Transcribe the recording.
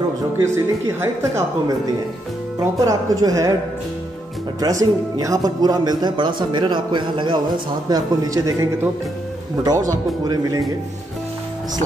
जो कि सीलिंग की हाइट तक आपको मिलती है। प्रॉपर आपको जो है ड्रेसिंग यहाँ पर पूरा मिलता है। बड़ा सा मिरर आपको यहाँ लगा हुआ है। साथ में आपको नीचे देखेंगे तो ड्रॉर्स आपको पूरे मिलेंगे।